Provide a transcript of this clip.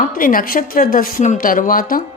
రాత్రి నక్షత్ర దర్శనం తరువాత.